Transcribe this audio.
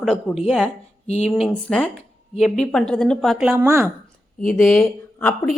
சாப்பிடக்கூடிய evening snack எப்படி பண்ணுறதுன்னு பார்க்கலாமா? இது அப்படி.